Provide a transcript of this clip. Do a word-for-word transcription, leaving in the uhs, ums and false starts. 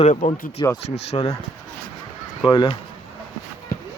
Telefon tut açmış şöyle. Böyle.